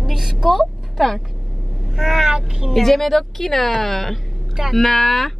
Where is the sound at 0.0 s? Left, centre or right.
Centre.